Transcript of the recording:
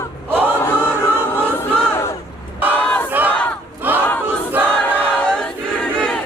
Onurumuzdur. Asla mahpuslara özgürlük.